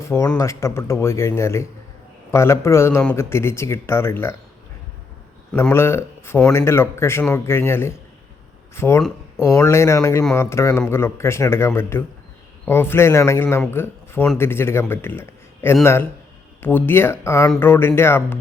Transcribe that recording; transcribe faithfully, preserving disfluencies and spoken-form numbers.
Phone നഷ്ടപ്പെട്ടു പോയി കഴിഞ്ഞാൽ പലപ്പോഴും അത് നമുക്ക് തിരിച്ച് കിട്ടാറില്ല. നമ്മൾ ഫോണിന്റെ ലൊക്കേഷൻ നോക്കിക്കഴിഞ്ഞാൽ ഫോൺ ഓൺലൈനാണെങ്കിൽ മാത്രമേ നമുക്ക് ലൊക്കേഷൻ എടുക്കാൻ പറ്റൂ. ഓഫ്ലൈനാണെങ്കിൽ നമുക്ക് ഫോൺ തിരിച്ചെടുക്കാൻ പറ്റില്ല. എന്നാൽ പുതിയ ആൻഡ്രോയിഡിന്റെ.